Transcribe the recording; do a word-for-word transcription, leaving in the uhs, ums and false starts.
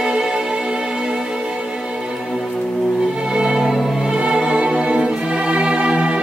(no speech)